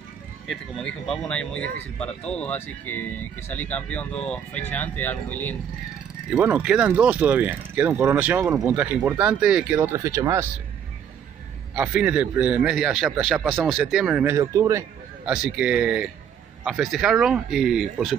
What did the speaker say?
Este, como dijo Pablo, un año muy difícil para todos, así que salí campeón dos fechas antes es algo muy lindo. Y bueno, quedan dos todavía. Queda un coronación con un puntaje importante, queda otra fecha más. A fines del mes, ya pasamos septiembre, en el mes de octubre, así que a festejarlo y por supuesto.